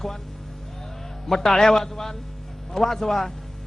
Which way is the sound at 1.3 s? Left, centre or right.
Centre.